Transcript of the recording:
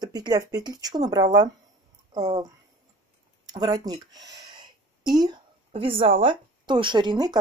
Петля в петличку набрала воротник. И вязала той ширины,